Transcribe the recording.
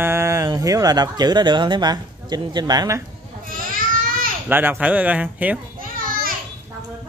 Hiếu là đọc chữ đó được không thế bà? Trên bảng đó. Lại đọc thử coi Hiếu.